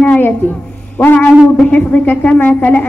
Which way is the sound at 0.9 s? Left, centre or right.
Left.